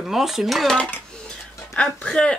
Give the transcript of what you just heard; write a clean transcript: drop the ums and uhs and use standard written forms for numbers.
C'est mieux, hein. Après,